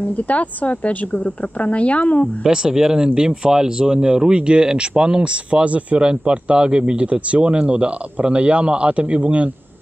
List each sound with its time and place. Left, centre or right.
0.0 s speech: left
2.4 s speech: centre